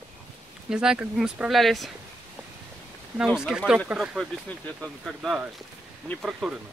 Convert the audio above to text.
Не знаю, как бы мы справлялись на узких тропках. Тропы объяснить, это когда не проторено.